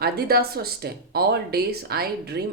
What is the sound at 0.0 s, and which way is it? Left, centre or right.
Speech, right.